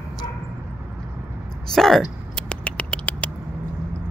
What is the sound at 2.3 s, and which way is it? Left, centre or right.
Patter, centre.